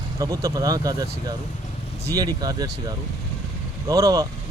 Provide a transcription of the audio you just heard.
ప్రభుత్వ ప్రధాన కార్యదర్శి గారు, జిఏడి కార్యదర్శి గారు, గౌరవ